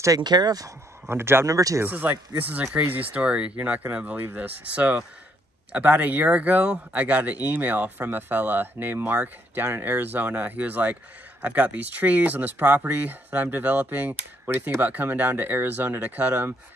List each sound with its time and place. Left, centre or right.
0.2 s speech: right
1.0 s speech: right
1.5 s speech: right
1.8 s speech: right